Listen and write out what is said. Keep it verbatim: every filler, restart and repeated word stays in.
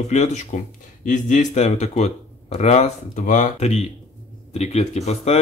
Клеточку. И здесь ставим вот такой вот. Раз, два, три. Три клетки поставили.